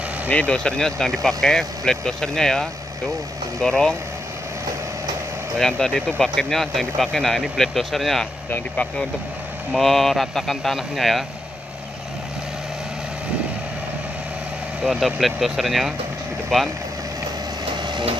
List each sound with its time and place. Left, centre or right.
0.3 s speech: centre
5.6 s speech: centre
8.5 s speech: left
9.7 s speech: centre
14.8 s speech: centre